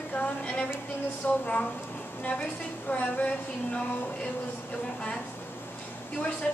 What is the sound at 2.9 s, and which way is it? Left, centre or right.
Speech, left.